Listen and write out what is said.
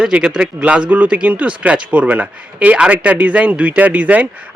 যেক্ষেত্রে গ্লাসগুলোতে কিন্তু স্ক্র্যাচ পড়বে না। এই আরেকটা ডিজাইন, দুইটা ডিজাইন।